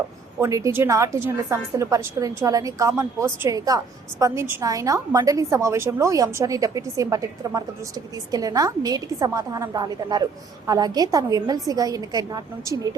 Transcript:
ఓ netizen ఆర్టిజన్ల సమస్యలు పరిష్కరించాలని common post చేయగా స్పందించిన ఆయన మండలి సమావేశంలో ఈ అంశాన్ని డిప్యూటీ సీఎం భట్టి విక్రమార్క దృష్టికి తీసుకెళ్లినా నేటికి సమాధానం రాలేదన్నారు. అలాగే తాను ఎమ్మెల్సీగా ఎన్నికైన నాటి నుంచి నేటి